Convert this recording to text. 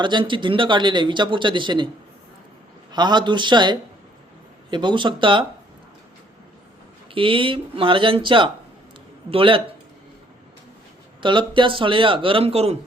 महाराजांची धिंड काढलेली आहे विजापूरच्या दिशेने. हा हा दृश्य आहे. हे बघू शकता की महाराजांच्या डोळ्यात तळपत्या सळया गरम करून.